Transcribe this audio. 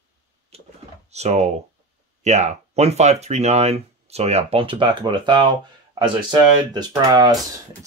So yeah, 1539. So yeah, bumped it back about 1,000. As I said, this brass, it's